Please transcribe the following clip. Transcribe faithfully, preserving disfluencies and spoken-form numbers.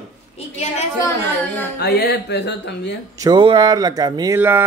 ¿Y quiénes son? Ayer empezó también. Sugar, la Camila.